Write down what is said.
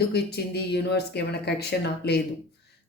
ఎందుకు ఇచ్చింది? యూనివర్స్కి ఏమైనా కక్షణ? లేదు.